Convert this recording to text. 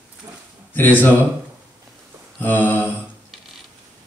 그래서